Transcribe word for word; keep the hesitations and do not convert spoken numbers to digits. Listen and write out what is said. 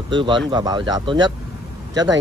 Tư vấn và báo giá tốt nhất. Chân thành.